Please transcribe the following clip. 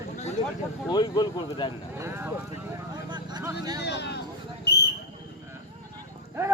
ওই গোল করবে, দেখ না।